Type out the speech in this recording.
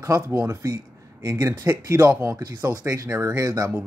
Comfortable on the feet and getting teed off on because she's so stationary, her head's not moving.